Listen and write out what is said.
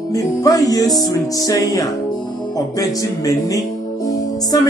Meba Yesu nkyɛn a, ɔbɛgye m'ani. Sɛ.